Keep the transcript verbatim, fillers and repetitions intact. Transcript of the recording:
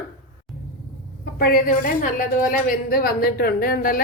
അപ്പോഴിതിവിടെ നല്ലതുപോലെ വെന്ത് വന്നിട്ടുണ്ട്, ഉണ്ടല്ലോ.